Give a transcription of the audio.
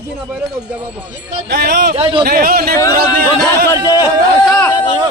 नाही हो, नाही हो, नाही पुरात नाही.